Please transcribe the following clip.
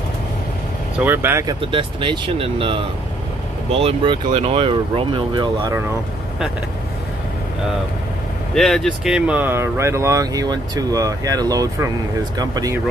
So we're back at the destination in Bolingbrook, Illinois, or Romeoville, I don't know. Yeah, it just came right along. He went to, he had a load from his company,